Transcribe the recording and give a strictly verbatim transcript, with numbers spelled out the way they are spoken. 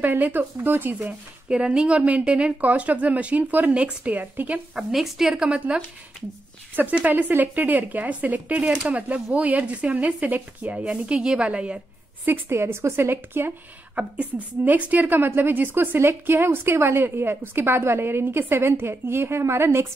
पहले तो दो चीजें हैं कि रनिंग और maintenance cost of the machine for next year, ठीक है। अब नेक्स्ट ईयर का मतलब सबसे पहले सिलेक्टेड ईयर क्या है, सिलेक्टेड ईयर का मतलब वो ईयर जिसे हमने सिलेक्ट किया है, यानी कि ये वाला year sixth year, इसको सिलेक्ट किया है। अब इस नेक्स्ट ईयर का मतलब है जिसको सिलेक्ट किया है उसके वाले ईयर, उसके बाद वाला ईयर, यानी कि सेवेंथ ईयर, ये है हमारा नेक्स्ट।